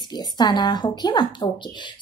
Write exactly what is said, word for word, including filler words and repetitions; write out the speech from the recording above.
S தானா? ஓகேவா? Okay.